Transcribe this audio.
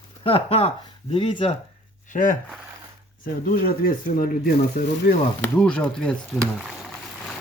Ха-ха, дивіться, ще це дуже відповідальна людина це робила. Дуже відповідальна.